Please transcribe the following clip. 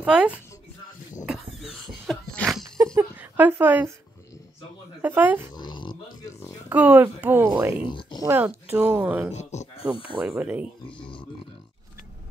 Five? High five. High five. Good boy. Well done. Good boy, buddy.